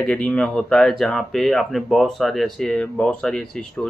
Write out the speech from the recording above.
Category में होता है, जहाँ पे आपने बहुत सारी ऐसी स्टोरी।